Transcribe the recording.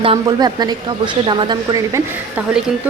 দাম বলবে, আপনারা একটু অবশ্যই দামাদাম করে নেবেন, তাহলে কিন্তু।